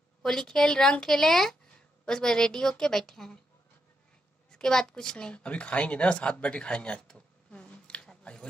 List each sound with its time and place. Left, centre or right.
0.2 s a woman's voice: centre
4.5 s a woman's voice: centre
6.4 s a sound: centre